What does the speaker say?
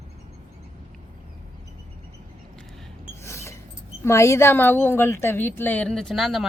மைதா மாவு உங்கள்கிட்ட வீட்டில் இருந்துச்சுன்னா அந்த